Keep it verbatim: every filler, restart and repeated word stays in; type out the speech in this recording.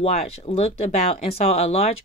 Watch, looked about and saw a large